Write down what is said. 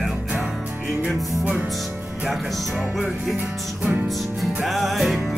Der er ingen frygt, jeg kan sove helt trygt. Der er ikke.